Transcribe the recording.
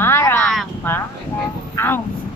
Marang. Marang.